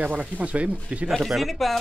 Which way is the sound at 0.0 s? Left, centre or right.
Right.